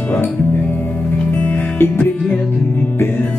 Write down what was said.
Вами и предметами без.